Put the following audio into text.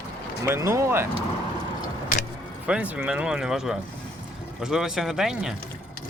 Минуле? В принципі, минуле не важливо. Важливо сьогодення.